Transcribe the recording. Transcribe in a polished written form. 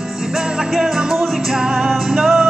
Sei bella che la musica, no.